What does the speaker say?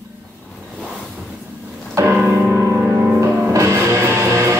(no speech)